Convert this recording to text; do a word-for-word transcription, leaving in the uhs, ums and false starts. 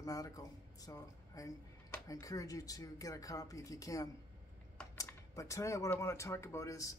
Mathematical. So I, I encourage you to get a copy if you can. But today what I want to talk about is